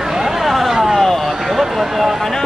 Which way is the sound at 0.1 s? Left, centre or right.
Centre.